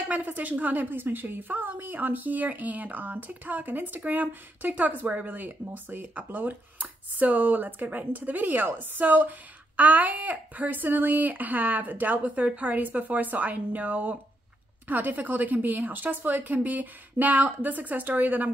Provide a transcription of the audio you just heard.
Manifestation content, please make sure you follow me on here and on TikTok and Instagram. TikTok is where I really mostly upload. So let's get right into the video. So I personally have dealt with third parties before, so I know how difficult it can be and how stressful it can be. Now, the success story that I'm